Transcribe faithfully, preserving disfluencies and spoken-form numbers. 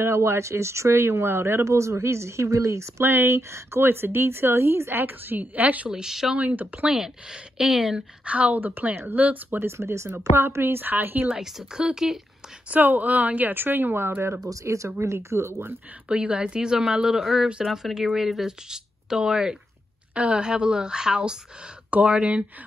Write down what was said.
I watch is Trillion Wild Edibles, where he's he really explained, go into detail. He's actually actually showing the plant and how the plant looks, what its medicinal properties, how he likes to cook it. So, uh, yeah, Trillion Wild Edibles is a really good one. But you guys, these are my little herbs that I'm finna get ready to start, uh, have a little house garden.